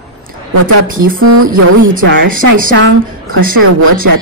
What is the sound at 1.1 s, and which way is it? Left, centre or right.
A woman's voice, right.